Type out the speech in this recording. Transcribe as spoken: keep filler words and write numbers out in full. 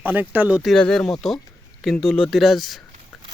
অনেকটা লতিরাজের মতো, কিন্তু লতিরাজ।